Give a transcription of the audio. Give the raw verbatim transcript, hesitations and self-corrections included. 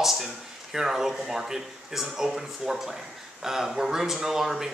Austin, here in our local market, is an open floor plan, uh, where rooms are no longer being